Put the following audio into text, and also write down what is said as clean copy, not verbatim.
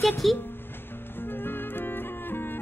Aqui.